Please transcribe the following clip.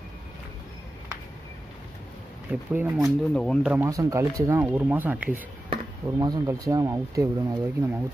எப்படி நம்ம வந்து இந்த 1.5 மாதம் கழித்து தான், ஒரு மாதம் அட்லீஸ்ட் ஒரு மாதம் கழித்து தான் நம்ம அவுத்தே விடணும். அது வரைக்கும் நம்ம அவுத்து.